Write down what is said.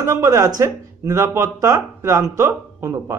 নম্বরে আছে নিরাপত্তা প্রান্ত অনুপাত।